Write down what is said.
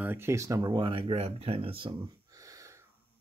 Case number one, I grabbed kind of some